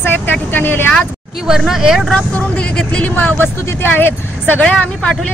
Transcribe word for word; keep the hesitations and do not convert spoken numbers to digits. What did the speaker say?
साहेब त्या ठिकाणी आले. आज की वरनं एअर ड्रॉप करून घेतलेली वस्तू तिथे आहेत, सगळ्या आम्ही पाठवले.